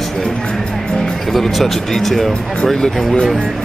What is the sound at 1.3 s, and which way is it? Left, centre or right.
Speech, centre.